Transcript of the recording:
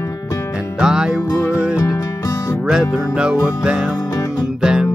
And I would rather know of them than